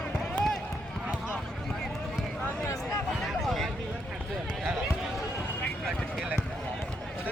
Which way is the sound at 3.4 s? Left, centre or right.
Centre.